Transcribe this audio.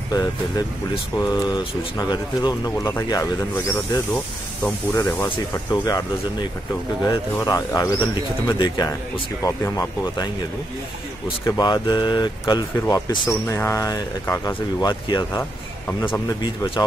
पहले भी पुलिस को सूचना करी थी तो उन्होंने बोला था कि आवेदन वगैरह दे दो, तो हम पूरे रहवासी इकट्ठे होकर 8-10 जन इकट्ठे होकर गए थे और आवेदन लिखित में दे के आए। उसकी कॉपी हम आपको बताएंगे अभी। उसके बाद कल फिर वापस से उनने यहाँ काका से विवाद किया था। हमने सबने बीच बचाव।